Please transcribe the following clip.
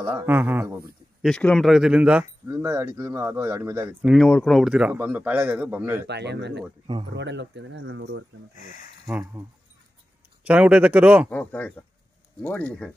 ಹಾಂ ಹಾಂ. ಹೋಗ್ಬಿಡ್ತೀವಿ. ಎಷ್ಟು ಕಿಲೋಮೀಟರ್ ಆಗುತ್ತೆ ಇಲ್ಲಿಂದ? ಇಲ್ಲಿಂದ 2 ಕಿಲೋಮೀಟರ್, ಅದು 2 ಮೈಲಿ ಆಗುತ್ತೆ. ಹಿಂಗೆ ಹೊಡ್ಕೊಂಡು ಹೋಗ್ಬಿಡ್ತೀರಾ? ಬಂದು ಪಾಳ್ಯ, ಅದು ಬೊಮ್ಮನಹಳ್ಳಿ. ರೋಡಲ್ಲಿ ಹೋಗ್ತಿದ್ರೆ ನಾನು 3.5 ಕಿಲೋಮೀಟರ್ ಆಗುತ್ತೆ. ಹಾಂ ಹಾಂ. ಚೆನ್ನಾಗಿ ಊಟ ಐತೆ ಕರು? ಹ್ಞೂ, ಚೆನ್ನಾಗಿ ಸರ್, ನೋಡಿ.